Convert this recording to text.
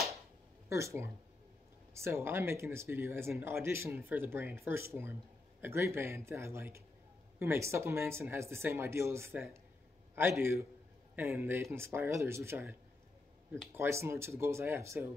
1st Phorm. So I'm making this video as an audition for the brand 1st Phorm, a great brand that I like, who makes supplements and has the same ideals that I do, and they inspire others, which are quite similar to the goals I have. So